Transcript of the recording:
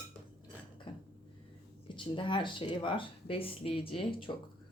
Bakın. İçinde her şeyi var. Besleyici, çok.